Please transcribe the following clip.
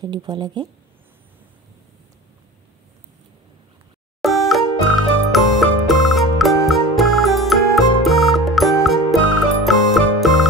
দিব লাগে।